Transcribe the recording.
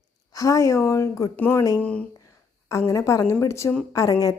Hi all, good morning. അങ്ങനെ പറഞ്ഞും പിടിച്ചും അരങ്ങേറ്റം.